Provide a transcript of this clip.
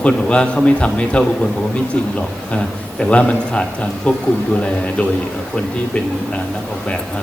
คนบอกว่าเขาไม่ทำไม่เท่าอุบลบอกว่าไม่จริงหรอกฮะแต่ว่ามันขาดการควบคุมดูแลโดยคนที่เป็นนักออกแบบฮะ